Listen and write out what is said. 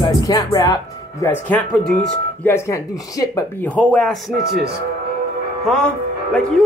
Guys can't rap, you guys can't produce, you guys can't do shit but be hoe ass snitches. Huh? Like you.